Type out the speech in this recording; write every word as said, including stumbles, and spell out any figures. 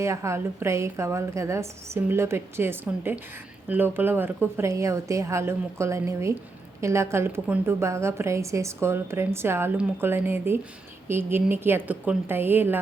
ఆలు ఫ్రై కావాలి కదా, సిమ్లో పెట్టి చేసుకుంటే లోపల వరకు ఫ్రై అవుతాయి ఆలు ముక్కలు అనేవి. ఇలా కలుపుకుంటూ బాగా ఫ్రై చేసుకోవాలి ఫ్రెండ్స్. ఆలు ముక్కలు అనేది ఈ గిన్నెకి అతుక్కుంటాయి. ఇలా.